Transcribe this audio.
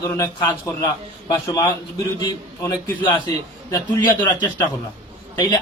ধরনের কাজ কররা বা সমাজ বিরোধী অনেক কিছু আছে যা তুলিয়া ধরার চেষ্টা কররা। তাইলে।